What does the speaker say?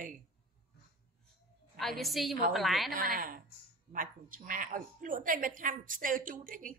ឲ្យវាស៊ីជាមួយបន្លែណាម៉ាណា បាច់គូឆ្មាឲ្យភ្លក់ទៅបើថាស្ទើជូរទេយើង។